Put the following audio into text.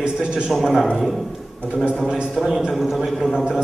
Jesteście showmanami, natomiast na waszej stronie internetowej program Teraz.